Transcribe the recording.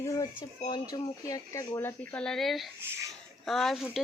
হচ্ছে পঞ্চমুখী একটা গোলাপি কালারের, আর ফুটে।